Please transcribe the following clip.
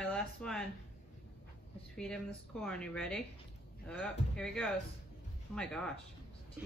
My last one. Let's feed him this corn. You ready? Oh, here he goes. Oh my gosh.